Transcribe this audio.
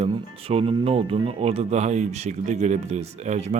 Sorunun ne olduğunu orada daha iyi bir şekilde görebiliriz. Ercüment.